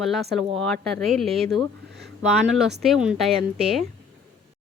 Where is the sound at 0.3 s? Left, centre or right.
Centre.